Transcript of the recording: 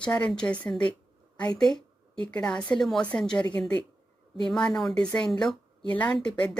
ప్రచారం చేసింది. అయితే ఇక్కడ అసలు మోసం జరిగింది. విమానం డిజైన్లో ఎలాంటి పెద్ద